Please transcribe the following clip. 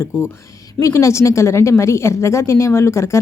మీకు నచ్చిన కలర్, అంటే మరీ ఎర్రగా తినేవాళ్ళు కరకర.